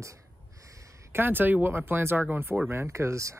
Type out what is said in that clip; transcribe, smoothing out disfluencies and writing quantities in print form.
Kind of tell you what my plans are going forward, man, because